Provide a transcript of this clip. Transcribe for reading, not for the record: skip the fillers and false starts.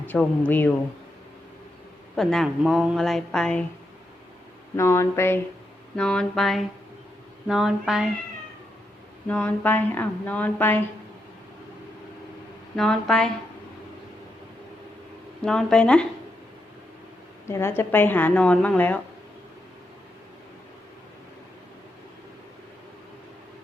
ชมวิว ก็นั่งมองอะไรไป นอนไป นอนไป นอนไป นอนไป อ้าวนอนไป นอนไป นอนไปนะ เดี๋ยวเราจะไปหานอนมั่งแล้ว